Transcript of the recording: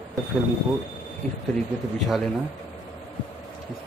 Film को इस तरीके से बिछा लेना है। इस।